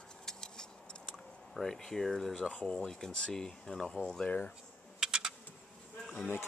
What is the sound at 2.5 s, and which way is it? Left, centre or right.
Speech, left.